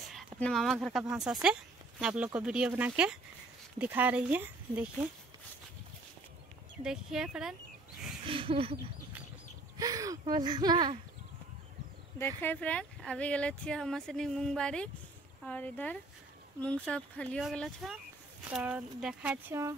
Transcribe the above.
अपने मामा घर का भाषा से आप लोग को वीडियो बना के दिखा रही है। देखिए देखिए फ्रेंड, बोलो ना। देखे फ्रेंड, अभी गेलो छियै हम सनी मूंगबाड़ी और इधर मूंग सब फलियो गेलो छौ, तो देखा छियो।